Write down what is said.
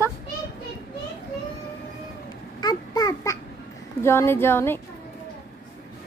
Johnny Johnny.